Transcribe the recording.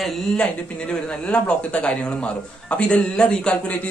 എല്ലാം അതിന്റെ പിന്നിൽ വരുന്ന എല്ലാ ബ്ലോക്കിലത്തെ കാര്യങ്ങളും മാറും. അപ്പൊ ഇതെല്ലാം റീകാൽക്കുലേറ്റ്.